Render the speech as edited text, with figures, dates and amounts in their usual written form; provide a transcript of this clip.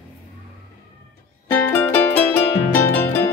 (no speech)